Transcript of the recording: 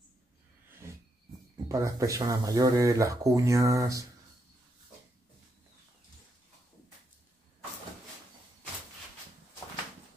Para las personas mayores, las cuñas.